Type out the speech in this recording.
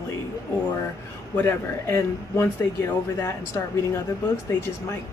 Or whatever. And once they get over that and start reading other books, they just might